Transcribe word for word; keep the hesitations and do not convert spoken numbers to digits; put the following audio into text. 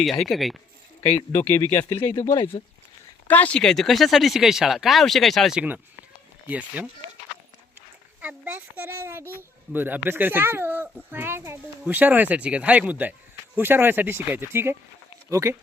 आहे का काही काही डोके बिके असतील का इथं बोलायचं? का शिकायचं, कशासाठी शिकायचं शाळा, काय आवश्यक आहे शाळा शिकणं? येस. अभ्यास करायसाठी. बरं, अभ्यास करायसाठी. हुशार हो- व्हायसाठी. हुशार व्हायसाठी शिकायचं, हा एक मुद्दा आहे. हुशार व्हायसाठी शिकायचं, ठीक आहे, ओके.